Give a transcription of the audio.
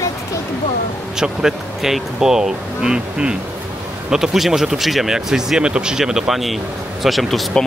Cake ball. Chocolate cake ball. No to później może tu przyjdziemy. Jak coś zjemy, to przyjdziemy do pani, coś ją tu wspomogę.